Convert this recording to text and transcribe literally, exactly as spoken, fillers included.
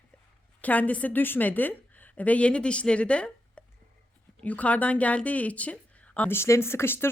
Kendisi düşmedi ve yeni dişleri de yukarıdan geldiği için dişlerini sıkıştır.